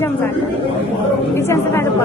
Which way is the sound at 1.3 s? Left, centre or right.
Centre.